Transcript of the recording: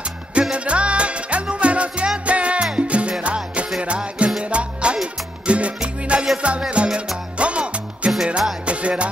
¿Qué tendrá el número 7? ¿Qué será? ¿Qué será? ¿Qué será? Ay, yo investigo y nadie sabe la verdad. ¿Cómo? ¿Qué será? ¿Qué será?